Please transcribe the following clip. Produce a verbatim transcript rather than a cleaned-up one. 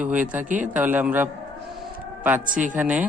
হয়ে থাকে, তাহলে আমরা পাচ্ছি এখানে।